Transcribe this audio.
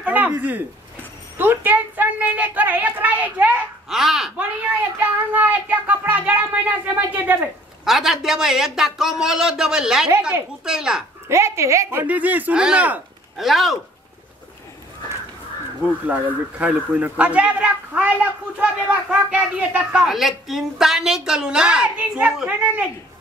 पंडित जी तू टेंशन नहीं ले कर, एकरा जे छै। हां बढ़िया एकटा अंगा एकटा कपड़ा जरा महीना से मैं के देबै। अच्छा देबै, एकटा कमलो देबै लाइट का फुतैला। हेते हेते। पंडित जी सुनू ना। लाओ भूख लागल जे खाय ले पहिने। अच्छा एकरा खाय ले कुछो व्यवस्था कए दिए तत्काल। अले चिंता नहीं करू ना। दिन से खाना नहीं।